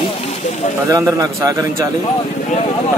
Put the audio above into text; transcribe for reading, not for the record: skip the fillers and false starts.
ప్రజలందరూ నాకు సహకరించాలి.